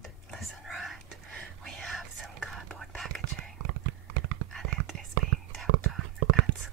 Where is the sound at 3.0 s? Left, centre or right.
Right.